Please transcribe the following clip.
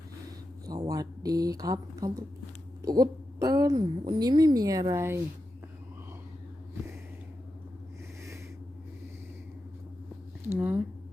สวัสดีครับท่านผู้ เติ้ลวันนี้ไม่มีอะไร นะ